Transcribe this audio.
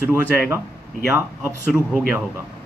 शुरू हो जाएगा या अब शुरू हो गया होगा।